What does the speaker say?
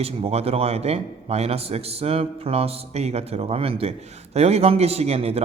뭐가 들어가야 돼? 마이너스 x 플러스 a가 들어가면 돼. 자, 여기 관계식에는 얘들아.